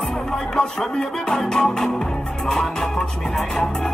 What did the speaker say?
Like dash for baby diaper. No man no touch me neither.